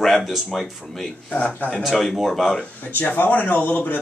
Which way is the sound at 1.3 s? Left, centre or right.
Left.